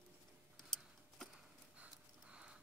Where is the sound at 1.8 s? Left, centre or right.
Centre.